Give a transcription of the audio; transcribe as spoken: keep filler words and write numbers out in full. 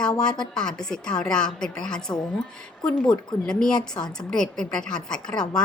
จ้าวาดวัดป่านประสิทธารามเป็นประธานสงฆ์คุณบุตรคุณละเมียดสอนสำเร็จเป็นประธานฝ่ายฆราวาส